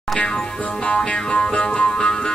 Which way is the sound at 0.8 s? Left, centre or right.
Left.